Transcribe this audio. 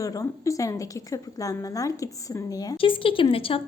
Üzerindeki köpüklenmeler gitsin diye. Cheesecake'im de çat.